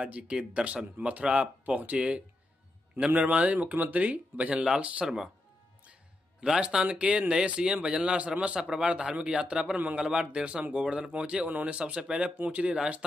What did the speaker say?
जी के दर्शन। मथुरा पहुंचे नवनिर्माण मुख्यमंत्री भजनलाल शर्मा। राजस्थान के नए सीएम भजनलाल शर्मा सपरिवार धार्मिक यात्रा पर मंगलवार देर शाम गोवर्धन पहुंचे। उन्होंने सबसे पहले पूंछरी राजस्थान।